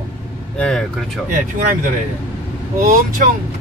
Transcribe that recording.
예, 그렇죠. 예, 피곤함이 덜해요. 엄청.